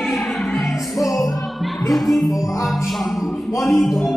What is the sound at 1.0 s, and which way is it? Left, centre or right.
Music, left.